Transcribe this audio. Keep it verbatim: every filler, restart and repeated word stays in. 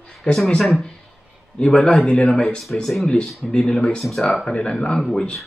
Kasi minsan, iba lang, hindi nila ma-explain sa English, hindi nila ma-explain sa kanilang language.